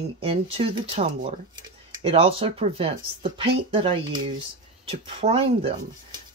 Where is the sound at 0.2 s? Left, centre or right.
Right.